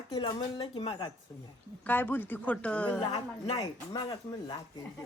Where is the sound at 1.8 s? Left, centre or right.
Centre.